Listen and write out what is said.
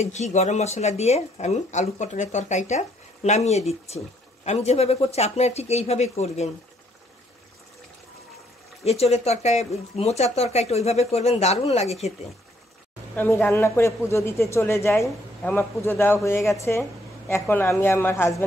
ঘি গরম মশলা দিয়ে আমি আলু পটলের তরকারিটা নামিয়ে দিচ্ছি। আমি যেভাবে করছি আপনারা ঠিক এইভাবে করবেন। এঁচোড়ের তরকারি, মোচার তরকারিটা ওইভাবে করবেন, দারুণ লাগে খেতে। আমি রান্না করে পুজো দিতে চলে যাই। আমার পুজো দেওয়া হয়ে গেছে। এখন আমি আমার হাজব্যান্ড।